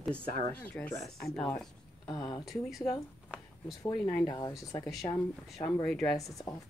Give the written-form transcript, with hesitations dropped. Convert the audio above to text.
This Zara dress I bought 2 weeks ago. It was $49. It's like a chambray dress. It's off